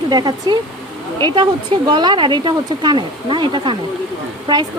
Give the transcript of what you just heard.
দেখাচ্ছি, এটা হচ্ছে গলার আর এটা হচ্ছে কানের, না এটা কানের। প্রাইস।